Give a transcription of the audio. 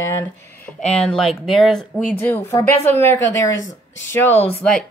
And like we do for Bands of America, there is shows like.